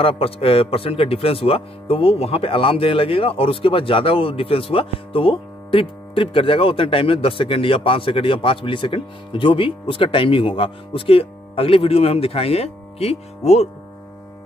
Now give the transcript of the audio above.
Percent का difference हुआ तो वो वहाँ पे अलार्म देने लगेगा, और उसके बाद ज़्यादा वो डिफरेंस हुआ तो वो ट्रिप कर जाएगा उतने टाइम में, 10 सेकंड या 5 सेकंड या 5 मिली सेकंड, जो भी उसका टाइमिंग होगा। उसके अगले वीडियो में हम दिखाएंगे कि वो।